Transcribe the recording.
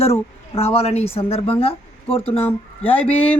అందరూ రావాలని ఈ సందర్భంగా కోరుతున్నాం. జై భీమ్.